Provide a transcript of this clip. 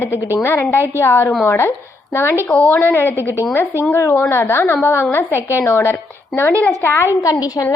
எடுத்துக்கிட்டிங்கன்னா 2006 மாடல். இந்த வண்டிக்கு ஓனர்னு எடுத்துக்கிட்டிங்கன்னா சிங்கிள் ஓனர் தான். நம்ம வாங்கினா செகண்ட் ஓனர். இந்த வண்டியில் ஸ்டேரிங் கண்டிஷனில்.